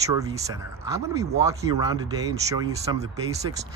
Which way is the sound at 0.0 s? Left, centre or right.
Centre.